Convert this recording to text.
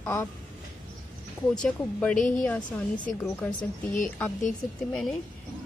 आप कोचिया को बड़े ही आसानी से ग्रो कर सकती है। आप देख सकते हैं मैंने।